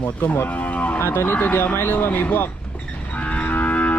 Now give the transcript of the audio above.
หมดก็หมด ตัวนี้ตัวเดียวไหมหรือว่ามีพวก